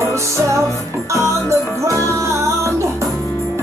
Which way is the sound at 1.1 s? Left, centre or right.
Right.